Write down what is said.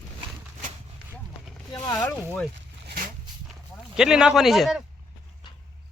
એમાં હળવું હોય. કેટલી નાખવાની છે?